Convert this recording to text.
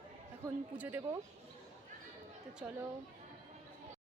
এখন পুজো দেব, তো চলো।